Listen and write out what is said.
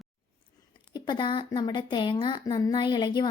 ഇപ്പോൾ ദാ നമ്മുടെ തേങ്ങ നന്നായി ഇളകി.